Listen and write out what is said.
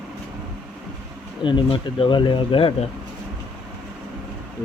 એની માટે દવા લેવા ગયા હતા.